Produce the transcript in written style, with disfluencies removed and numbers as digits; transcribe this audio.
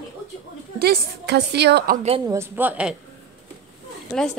This Casio organ was bought at less